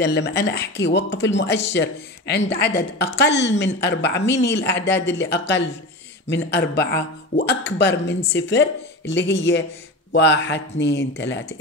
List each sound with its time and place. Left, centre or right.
0.0 s a woman's voice: left